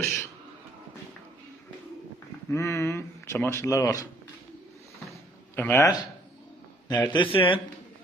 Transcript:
Çamaşırlar var. Ömer, neredesin?